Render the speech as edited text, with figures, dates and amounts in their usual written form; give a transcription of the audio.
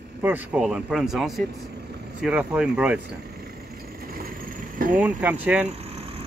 Për shkollën, për nxënësit, si rrethojë mbrojtëse. Unë kam qenë.